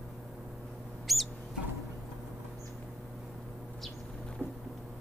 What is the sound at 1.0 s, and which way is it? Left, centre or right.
Bird, centre.